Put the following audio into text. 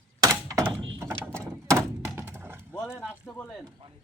বলেন, আসতে বলেন।